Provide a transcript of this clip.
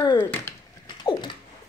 Oh.